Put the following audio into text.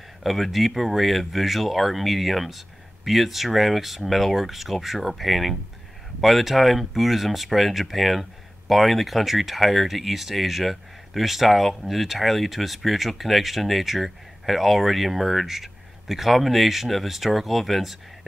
of a deep array of visual art mediums, be it ceramics, metalwork, sculpture, or painting. By the time Buddhism spread in Japan, binding the country tighter to East Asia, their style, knitted tightly to a spiritual connection to nature, had already emerged. The combination of historical events